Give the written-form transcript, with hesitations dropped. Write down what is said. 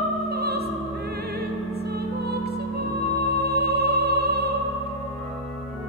Fast ensam och svag.